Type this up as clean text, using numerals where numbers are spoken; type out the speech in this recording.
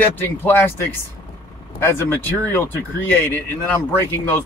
Accepting plastics as a material to create it, and then I'm breaking those